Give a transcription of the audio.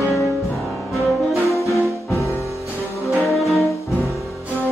(no speech)